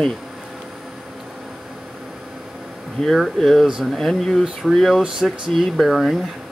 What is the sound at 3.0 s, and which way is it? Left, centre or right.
Speech, centre.